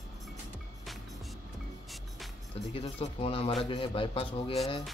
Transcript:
तो देखिए दोस्तों, फ़ोन हमारा जो है बाईपास हो गया है।